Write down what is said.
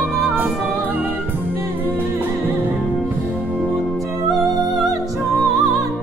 Mut.